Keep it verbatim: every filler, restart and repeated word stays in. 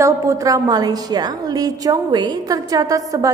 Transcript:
Putra Malaysia, Lee Chong Wei tercatat sebagai